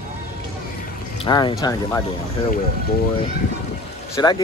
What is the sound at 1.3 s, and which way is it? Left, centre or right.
Speech, centre.